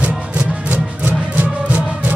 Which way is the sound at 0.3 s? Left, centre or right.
Right.